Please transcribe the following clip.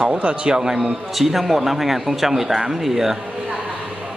6 giờ chiều ngày 9 tháng 1 năm 2018 thì.